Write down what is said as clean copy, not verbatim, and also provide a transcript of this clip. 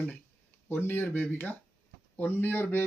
1 year బేబీగా, 1 year baby.